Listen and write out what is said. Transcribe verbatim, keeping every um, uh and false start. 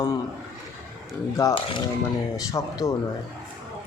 গা মানে শক্তও নয়।